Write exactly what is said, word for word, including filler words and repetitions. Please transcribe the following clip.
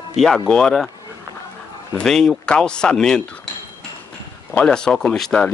E agora vem o calçamento. Olha só como está ali.